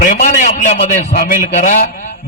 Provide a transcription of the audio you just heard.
प्रेमाने आपल्यामध्ये सामील करा.